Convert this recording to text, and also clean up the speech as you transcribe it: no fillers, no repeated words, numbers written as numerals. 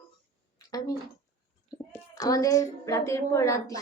আমি আমাদের রাতের পর রাত।